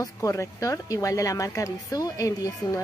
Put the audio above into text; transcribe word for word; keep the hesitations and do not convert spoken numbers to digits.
Corrector igual de la marca Bissú en diecinueve.